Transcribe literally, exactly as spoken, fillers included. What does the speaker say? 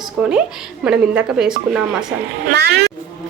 వేసుకొని మనం ఇందాక వేసుకున్న మసాలా.